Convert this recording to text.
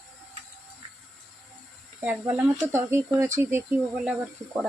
একবেলা মতো তরকারি করেছি, দেখি ওবেলা আবার কী করা।